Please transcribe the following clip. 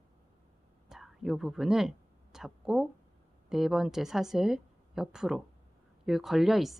자, 이 부분을 잡고 네 번째 사슬 옆으로 여기 걸려 있습니다.